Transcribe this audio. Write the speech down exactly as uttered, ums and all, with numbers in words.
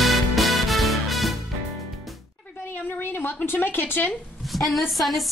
Everybody, I'm Noreen and welcome to my kitchen. And the sun is